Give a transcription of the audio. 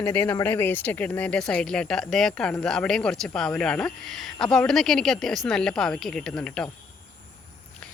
തന്നെ ദേ നമ്മുടെ വേസ്റ്റൊക്കെ ഇടുന്നതിന്റെ സൈഡിലായിട്ട് ദേ കാണുന്നത് അവിടെയും കുറച്ച് പാവലുമാണ്. അപ്പോൾ അവിടെ നിന്നൊക്കെ എനിക്ക് അത്യാവശ്യം നല്ല പാവയ്ക്ക കിട്ടുന്നുണ്ട് കേട്ടോ.